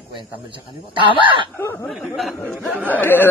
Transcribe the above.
50 mil sa kaliwa. Tama!